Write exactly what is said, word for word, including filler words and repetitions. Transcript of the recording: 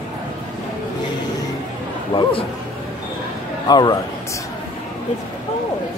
Love. All right. It's cold.